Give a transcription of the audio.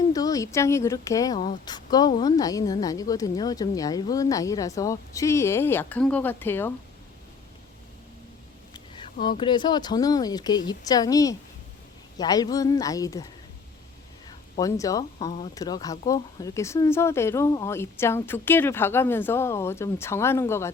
도 잎장이 그렇게 두꺼운 아이는 아니거든요. 좀 얇은 아이라서 추위에 약한 것 같아요. 그래서 저는 이렇게 잎장이 얇은 아이들 먼저 들어가고 이렇게 순서대로 잎장 두께를 봐가면서 좀 정하는 것 같아요.